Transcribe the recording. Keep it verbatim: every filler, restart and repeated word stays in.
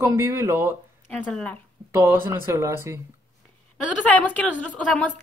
Convivio y luego En el celular. Todos en el celular así. Nosotros sabemos que nosotros usamos.